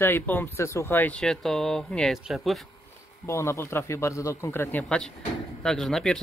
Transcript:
Tej pompce, słuchajcie, to nie jest przepływ, bo ona potrafi bardzo konkretnie pchać. Także na pierwszym